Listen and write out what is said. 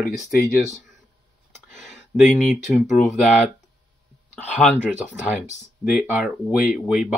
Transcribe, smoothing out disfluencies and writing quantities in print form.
Stages. They need to improve that hundreds of times. They are way, way behind.